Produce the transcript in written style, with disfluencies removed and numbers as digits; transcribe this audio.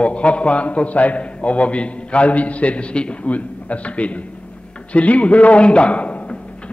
Krop forandrer sig, og hvor vi gradvist sættes helt ud af spillet. Til liv hører ungdom.